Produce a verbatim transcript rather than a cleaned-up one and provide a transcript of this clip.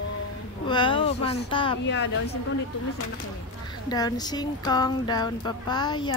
Wow, mantap. Iya, daun singkong ditumis enak ini. Daun singkong, daun pepaya.